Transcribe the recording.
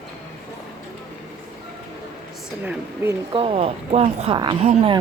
สนามบินก็กว้างขวางห้องน้ำ